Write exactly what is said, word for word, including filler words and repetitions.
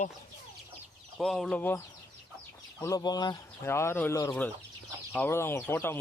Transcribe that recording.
போ, உள்ளே போ, உள்ளே போங்க. யாரும் வெளில வரக்கூடாது. அவ்வளோதான், உங்கள் கோட்டா.